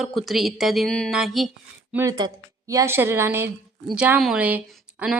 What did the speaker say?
कुत्री इत्यादींनाही मिळतात. या शरीराने ज्यामुळे.